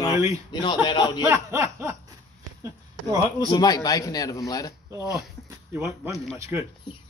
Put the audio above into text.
Slowly. You're not that old yet. All right, listen. We'll make bacon out of them later. Oh, it won't be much good.